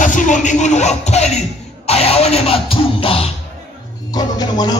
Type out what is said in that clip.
Msafiri wa mbinguni wa kweli ayaone matunda. Kwa mwanangu.